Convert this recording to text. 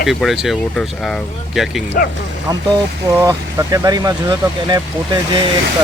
પડે છે વોટર આ કયાકિંગમાં? આમ તો તકેદારીમાં જોઈએ તો કે એને પોતે જે એક